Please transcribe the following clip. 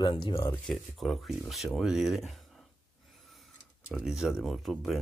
Grandi marche, eccola qui, possiamo vedere, realizzate molto bene.